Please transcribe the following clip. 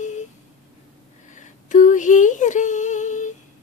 तू ही रे।